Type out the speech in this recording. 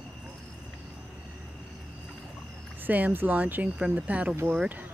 Sam's launching from the paddleboard.